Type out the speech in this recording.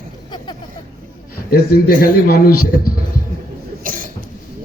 এ চিন্তা খালি মানুষের।